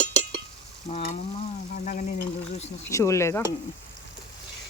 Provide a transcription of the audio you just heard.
మా అమ్మమ్మ పండగ నేను ఎందుకు చూసిన? చూడలేదా?